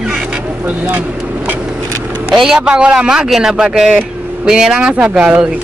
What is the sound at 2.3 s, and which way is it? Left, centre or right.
Speech, centre.